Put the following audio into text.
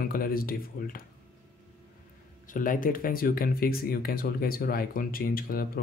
Color is default. So like that friends, you can fix, you can solve guys your icon change color.